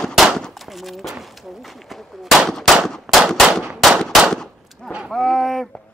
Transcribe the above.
And then so this is picking up. Bye.